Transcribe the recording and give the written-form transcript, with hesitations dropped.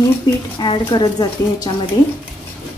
हे पीठ ॲड करत जाते ह्याच्यामध्ये.